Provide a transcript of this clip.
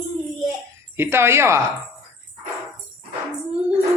ఇస్తావా ఇయ్యవా?